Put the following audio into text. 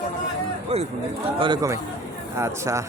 ওইরকমই। আচ্ছা।